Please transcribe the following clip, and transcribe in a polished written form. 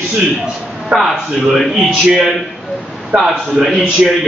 是大齿轮一圈，大齿轮一圈。